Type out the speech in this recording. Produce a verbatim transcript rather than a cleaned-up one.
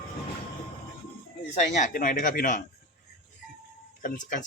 มันสิใส่ยากจังหน่อยเด้อครับพี่น้อง คันคัน